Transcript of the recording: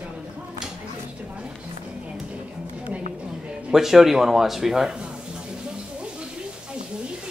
What show do you want to watch, sweetheart?